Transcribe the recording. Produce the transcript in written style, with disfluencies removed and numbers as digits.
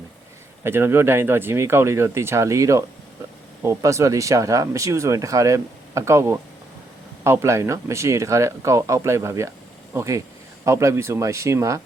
အဲကျွန်တော်ပြောတိုင်းတော့ Gmail ကောက်လေးတော့တေချာလေးတော့ဟို password လေးရှာထားမရှိဘူးဆိုရင်တခါတည်းအကောက်ကိုအောက်ပလိုက်နော်မရှိရင်တခါတည်းအကောက်အောက်ပလိုက်ပါဗျ။ Okay အောက်ပလိုက်ပြီဆိုမှရှင်းပါ။